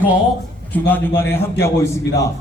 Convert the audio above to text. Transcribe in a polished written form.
중간중간에 함께하고 있습니다.